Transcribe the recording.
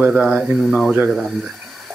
Era en una olla grande.